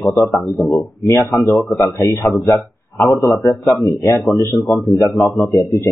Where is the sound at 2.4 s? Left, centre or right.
Left.